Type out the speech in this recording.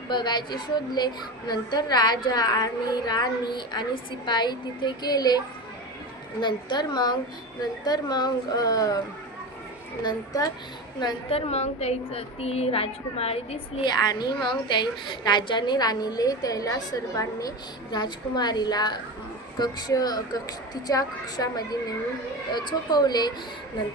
बघायचे शोधले. नंतर राजा आणि राणी आणि शिपाई तिथे गेले. नंतर मग त्याचं ती राजकुमारी दिसली आणि मग त्या राजाने राणीले त्याला सर्वांनी राजकुमारीला तिच्या कक्षामध्ये नेऊन झोपवले. नंतर.